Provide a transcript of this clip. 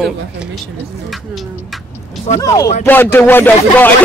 Affirmation, isn't it? No. But the word of God.